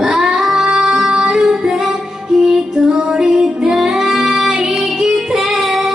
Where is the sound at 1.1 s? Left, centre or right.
Right.